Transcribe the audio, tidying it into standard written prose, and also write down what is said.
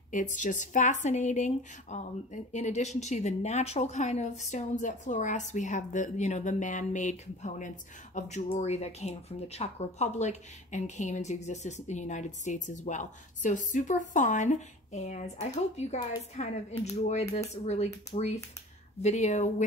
It's just fascinating. In addition to the natural kind of stones that fluoresce, we have the, you know, the man-made components of jewelry that came from the Czech Republic and came into existence in the United States as well. So super fun, and I hope you guys kind of enjoy this really brief video.